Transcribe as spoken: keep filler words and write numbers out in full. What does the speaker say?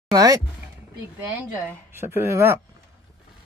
Mate. Big banjo. Should I put it up?